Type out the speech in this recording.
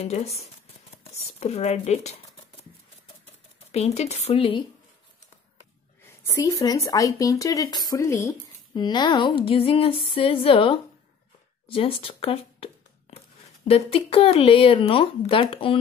Just spread it, paint it fully. See friends, I painted it fully. Now using a scissor, just cut the thicker layer, no, that only.